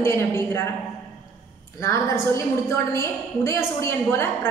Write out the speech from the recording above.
அப்படிங்கிறார். நாரதர் சொல்லி முடித்த உடனே உதய சூரியன் போல.